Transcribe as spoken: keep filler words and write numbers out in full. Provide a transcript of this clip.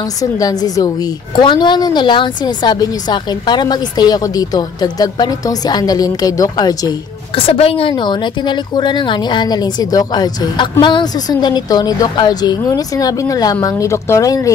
Sundan si Zoe. Kung ano-ano na lang ang sinasabi niyo sa akin para mag-stay ako dito, dagdag pa nitong si Annalyn kay Doc R J. Kasabay nga noon ay tinalikuran na nga ni Annalyn si Doc R J. Akmang ang susundan nito ni Doc R J, ngunit sinabi na lamang ni Doktora Enrique.